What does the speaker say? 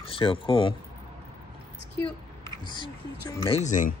Still cool. It's cute. It's amazing.